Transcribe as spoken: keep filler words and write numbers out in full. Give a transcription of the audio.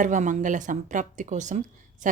సర్వమంగళ సంప్రాప్తి కోసం.